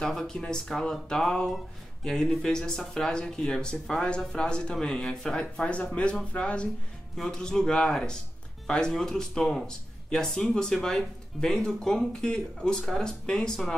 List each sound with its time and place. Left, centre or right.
0.0 s speech: centre